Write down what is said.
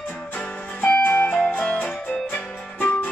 (no speech)